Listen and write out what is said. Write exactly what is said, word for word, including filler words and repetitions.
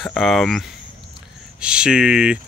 Um, she.